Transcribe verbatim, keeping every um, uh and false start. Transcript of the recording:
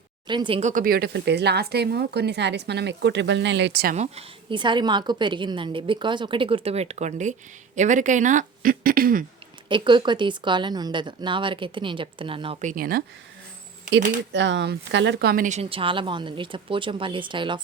Friends, ఇంకొక beautiful piece. Last time కొన్ని శారీస్ మనం ఎక్కువ ట్రిపుల్ నైన్లో ఇచ్చాము. ఈసారి మాకు పెరిగిందండి. Because ఒకటి గుర్తుపెట్టుకోండి, ఎవరికైనా ఎక్కువ ఎక్కువ తీసుకోవాలని ఉండదు. నా వరకైతే నేను చెప్తున్నాను, నా ఒపీనియన్ ఇది. కలర్ కాంబినేషన్ చాలా బాగుందండి. It's Pochampally style of.